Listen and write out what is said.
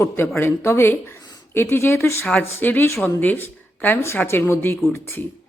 করতে পারেন, তবে এটি যেহেতু সাঁচেরই সন্দেশ তাই আমি সাঁচের মধ্যেই করছি।